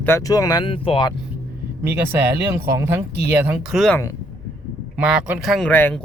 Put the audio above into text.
แต่ช่วงนั้นฟอร์ด มีกระแสเรื่องของทั้งเกียร์ทั้งเครื่อง มาค่อนข้างแรง